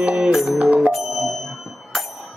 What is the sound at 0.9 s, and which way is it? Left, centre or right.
Music, centre.